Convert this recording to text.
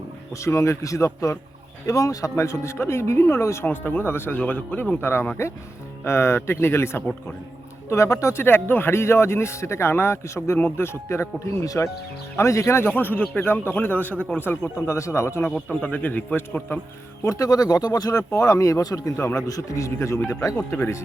পশ্চিমবঙ্গের কৃষি দপ্তর এবং 7 মাইল সতীশ ক্লাব, এই বিভিন্ন রকমের সংস্থাগুলো তাদের সাথে যোগাযোগ করি এবং তারা আমাকে টেকনিক্যালি সাপোর্ট করেন। তো ব্যাপারটা হচ্ছে এটা একদম হারিয়ে যাওয়া জিনিস, সেটাকে আনা কৃষকদের মধ্যে সত্যি একটা কঠিন বিষয়। আমি যেখানে যখন সুযোগ পেতাম তখনই তাদের সাথে কনসাল্ট করতাম, তাদের সাথে আলোচনা করতাম, তাদেরকে রিকোয়েস্ট করতাম। করতে করতে গত বছরের পর আমি এবছর কিন্তু আমরা 230 বিঘা জমিতে প্রায় করতে পেরেছি।